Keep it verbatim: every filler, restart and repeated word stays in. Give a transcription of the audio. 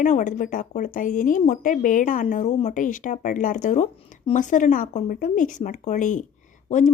ಒಡೆದ್ಬಿಟ್ಟು ಹಾಕ್ಕೊಳ್ತಾ ಇದ್ದೀನಿ. ಮೊಟ್ಟೆ ಬೇಡ ಅನ್ನೋರು, ಮೊಟ್ಟೆ ಇಷ್ಟಪಡಲಾರ್ದವರು ಮೊಸರನ್ನ ಹಾಕ್ಕೊಂಡ್ಬಿಟ್ಟು ಮಿಕ್ಸ್ ಮಾಡ್ಕೊಳ್ಳಿ. ಒಂದು.